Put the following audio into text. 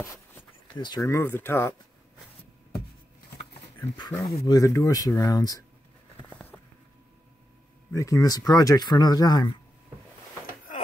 is to remove the top and probably the door surrounds, making this a project for another time.